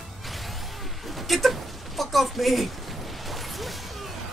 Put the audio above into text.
Get the fuck off me!